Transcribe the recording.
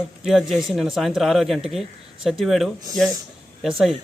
ఫిర్యాదు చేసి నిన్న సాయంత్రం 6 గంటకి సత్యవేడు ఎస్ఐ.